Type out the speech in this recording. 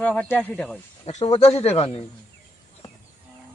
185 টেকা। 185 টেকা নি?